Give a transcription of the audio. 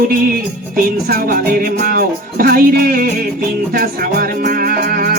তিন সাওয়ালের মাও ভাই রে, তিনটা সাওয়ার মা।